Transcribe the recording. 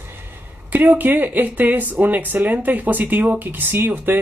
Creo que este es un excelente dispositivo que si ustedes